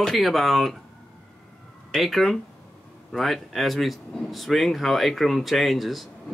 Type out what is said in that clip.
Talking about Acrum, right? As we swing, how Acrum changes.